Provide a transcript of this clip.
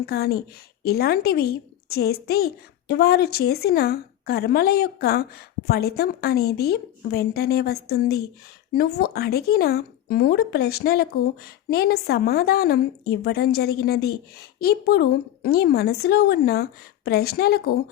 కానీ ఇలాంటివి చేస్తే వారు చేసిన కర్మల యొక్క ఫలితం అనేది వెంటనే వస్తుంది. నువ్వు అడిగిన 3 ప్రశ్నలకు నేను సమాధానం ఇవ్వడం జరిగినది. ఇప్పుడు నీ మనసులో ఉన్న ప్రశ్నలకు.